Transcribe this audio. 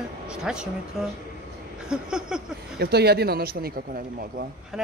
Šta će mi to? Jel to jedino ono što nikako ne bi mogla?